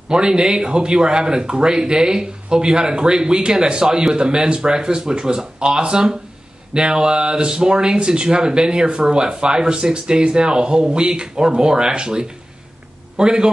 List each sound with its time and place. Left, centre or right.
0.1 s speech: right